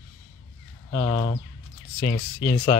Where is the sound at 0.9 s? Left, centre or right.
Centre.